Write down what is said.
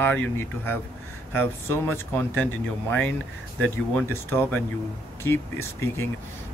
You need to have so much content in your mind that you won't stop and you keep speaking.